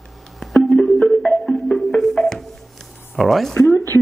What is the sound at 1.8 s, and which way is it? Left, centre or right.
Music, centre.